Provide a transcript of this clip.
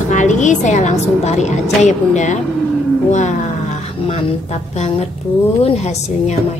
Sekali saya langsung tarik aja ya Bunda. Wah, mantap banget Bun hasilnya.